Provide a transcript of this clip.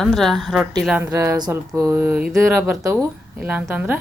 ಅಂದ್ರೆ ರೊಟ್ಟಿಲ್ಲ ಅಂದ್ರೆ ಸ್ವಲ್ಪ ಇದರ ಬರ್ತವೆ, ಇಲ್ಲ ಅಂತಂದ್ರೆ.